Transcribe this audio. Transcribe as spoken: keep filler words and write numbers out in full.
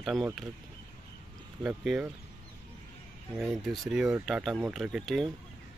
Tata motor club की ओर, वहीं दूसरी ओर टाटा मोटर की टीम।